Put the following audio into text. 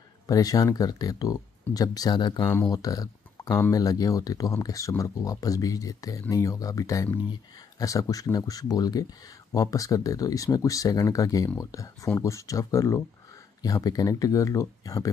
परेशान करते हैं। तो जब ज़्यादा काम होता है, काम में लगे होते तो हम कस्टमर को वापस भेज देते हैं, नहीं होगा अभी टाइम नहीं है, ऐसा कुछ ना कुछ बोल के वापस कर दे। तो इसमें कुछ सेकंड का गेम होता है। फ़ोन को स्विच ऑफ कर लो, यहाँ पे कनेक्ट कर लो, यहाँ पे।